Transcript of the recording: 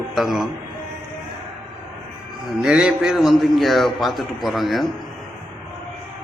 விட்டாங்களாம். நிறைய பேர் வந்து இங்கே பார்த்துட்டு போகிறாங்க.